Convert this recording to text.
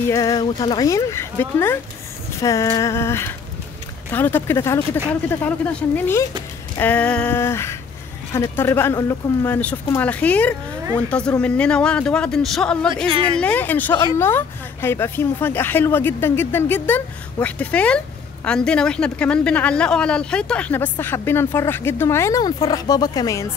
وطالعين بيتنا. تعالوا طب كده، تعالوا كده، تعالوا كده، تعالوا كده عشان ننهي. هنضطر بقى نقول لكم نشوفكم على خير، وانتظروا مننا وعد وعد ان شاء الله بإذن الله، ان شاء الله هيبقى في مفاجأة حلوة جدا جدا جدا واحتفال عندنا، وإحنا كمان بنعلقه على الحيطة. إحنا بس حبينا نفرح جده معانا ونفرح بابا كمان.